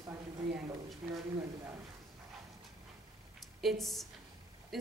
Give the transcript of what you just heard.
5-degree angle, which we already learned about. It's